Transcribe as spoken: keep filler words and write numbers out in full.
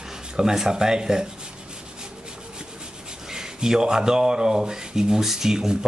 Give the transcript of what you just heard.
Come sapete, io adoro i gusti un po'